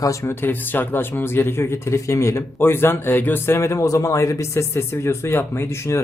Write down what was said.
Açmıyor. Telifsiz şarkı da açmamız gerekiyor ki telif yemeyelim. O yüzden gösteremedim. O zaman ayrı bir ses testi videosu yapmayı düşünüyorum.